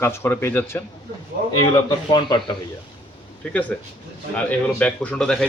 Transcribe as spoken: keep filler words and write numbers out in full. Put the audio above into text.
কাজ করে পেয়ে যাচ্ছেন। এইগুলো আপনার ফ্রন্ট পার্টটা ভাইয়া, ঠিক আছে? আর এই হলো ব্যাক পোর্শনটা দেখাই।